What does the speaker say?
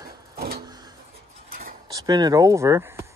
Spin it over.